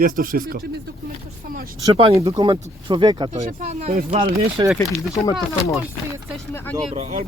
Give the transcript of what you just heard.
Jest tu wszystko. Czym jest dokument tożsamości? Proszę pani, dokument człowieka to jest. Proszę pana, To jest ważniejsze jak jakiś dokument Proszę pana, w tożsamości. Polsce jesteśmy, a nie Dobra, albo.